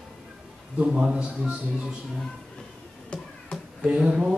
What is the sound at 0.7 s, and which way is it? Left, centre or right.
Speech, right.